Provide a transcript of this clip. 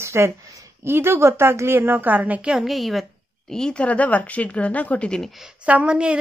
10. ಇದು ಗೊತ್ತಾಗ್ಲಿ ಅನ್ನೋ ಕಾರಣಕ್ಕೆ ಅವನಿಗೆ ಇವತ್ತು ಈ ಥರದ ವರ್ಕ್ಶೀಟ್ಗಳನ್ನು ಕೊಟ್ಟಿದ್ದೀನಿ. ಸಾಮಾನ್ಯ.